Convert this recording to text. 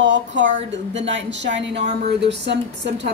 Card, the knight in shining armor. There's some type